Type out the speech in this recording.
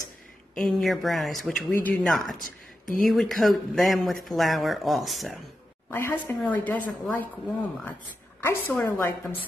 in your brownies, which we do not, you would coat them with flour also. My husband really doesn't like walnuts. I sort of like them.